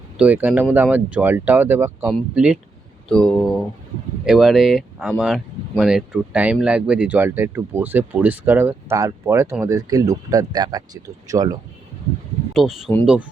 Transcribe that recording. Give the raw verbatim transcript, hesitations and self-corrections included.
তো এখানটার মধ্যে আমার জলটাও দেওয়া কমপ্লিট। তো এবারে আমার মানে একটু টাইম লাগবে যে জলটা একটু বসে পরিষ্কার হবে, তারপরে তোমাদেরকে লুকটা দেখাচ্ছি। তো চলো, তো সুন্দর।